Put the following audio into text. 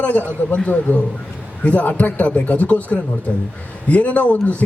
ಅದು ಬಂದು ಅದು ಇದು ಅಟ್ರಾಕ್ಟ್ ಆಗಬೇಕು, ಅದಕ್ಕೋಸ್ಕರ ನೋಡ್ತಾ ಇದ್ವಿ. ಏನೇನೋ ಒಂದು.